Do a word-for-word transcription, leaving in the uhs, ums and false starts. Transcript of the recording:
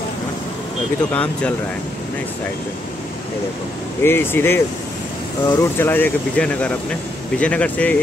हाँ, अभी तो काम चल रहा है ना इस साइड पे। ये देखो ये सीधे रूट चला जाएगा विजयनगर, अपने विजयनगर से।